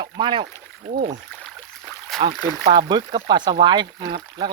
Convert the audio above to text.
มาแล้ว โอ้ เอาเป็นปลาบึกกับปลาสวายนะครับ